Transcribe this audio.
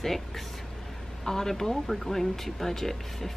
6. Audible, we're going to budget